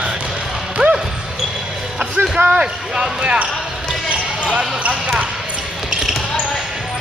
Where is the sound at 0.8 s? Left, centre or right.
Right.